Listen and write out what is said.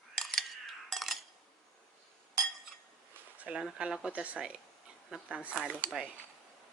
เสร็จแล้วนะคะเราก็จะใส่ น้ำตาลทรายลงไป